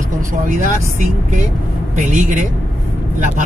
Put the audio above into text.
Con suavidad sin que peligre la parte.